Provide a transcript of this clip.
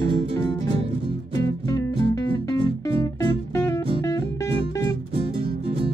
(no speech)